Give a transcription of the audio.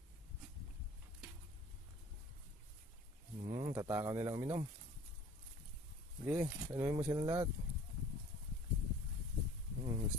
Tatakaw nilang uminom. Sige, inumin mo silang lahat. Gusto